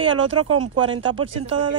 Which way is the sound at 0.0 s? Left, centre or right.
Centre.